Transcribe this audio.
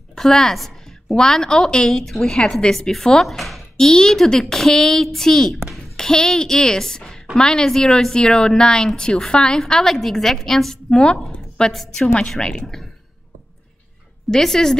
Plus 108, we had this before, e to the kt. K is minus 00925. I like the exact answer more, but too much writing. This is